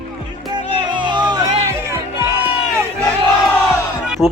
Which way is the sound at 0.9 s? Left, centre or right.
Centre.